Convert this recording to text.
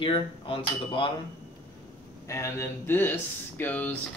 Here onto the bottom, and then this goes